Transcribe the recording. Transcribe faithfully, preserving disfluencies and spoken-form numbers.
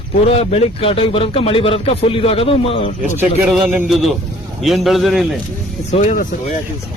ಪೂರಾ ಬೆಳೆ ಕಟಾವಿ ಬರೋದಕ್ಕ, ಮಳಿ ಬರೋದಕ್ಕ ಫುಲ್ ಇದು ಆಗೋದು. ಮ- ಎಷ್ಟು ಎಕರೆ ಅದ ನಿಮ್ದು? ಏನ್ ಬೆಳೆದಿರಿ ಇಲ್ಲಿ? ಸೋಯಾದ ಸರ್.